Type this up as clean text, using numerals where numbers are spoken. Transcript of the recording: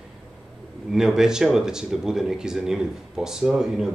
Ne obećava da će da bude neki zanimljiv posao i ne